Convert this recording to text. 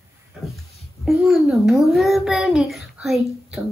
今のブルーベリー入った。